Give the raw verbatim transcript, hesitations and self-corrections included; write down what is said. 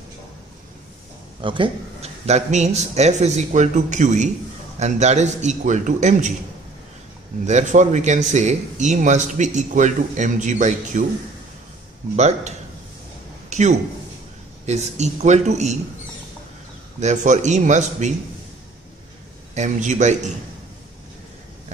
Okay, that means F is equal to Q E and that is equal to M G. Therefore we can say E must be equal to M G by Q, but Q is equal to E, therefore E must be M G by E.